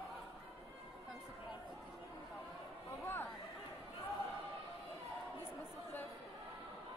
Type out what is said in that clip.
Kam se pravi? Baba. Nismo se trefili.